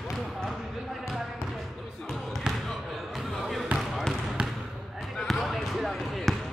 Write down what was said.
Let me see what that nigga brought that shit out of the air.